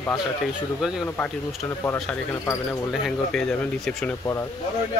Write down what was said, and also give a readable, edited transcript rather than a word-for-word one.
বাসা থেকে শুরু করে যে কোনো পার্টি অনুষ্ঠানে পরা শাড়ি এখানে পাবেন এবং লেহেঙ্গাও পেয়ে যাবেন রিসেপশনে পরার।